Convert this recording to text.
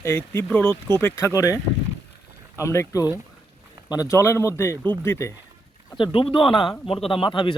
এই তীব্র রোদকে উপেক্ষা করে আমরা একটু মানে জলের মধ্যে ডুব দিতে, আচ্ছা ডুব দেওয়া না, মোট কথা মাথা ভিজা।